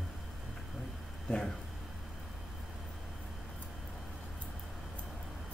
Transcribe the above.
Right there.